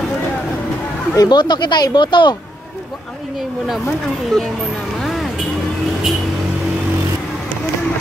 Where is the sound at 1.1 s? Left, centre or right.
Left.